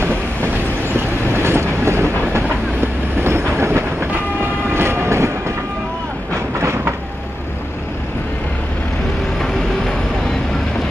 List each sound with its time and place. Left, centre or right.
0.0 s train: right
4.1 s train: right